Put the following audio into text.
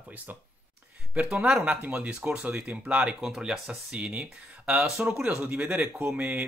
Questo. Per tornare un attimo al discorso dei Templari contro gli assassini, sono curioso di vedere come